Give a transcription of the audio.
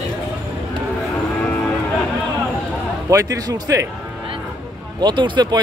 35 উঠছে? কত উঠছে?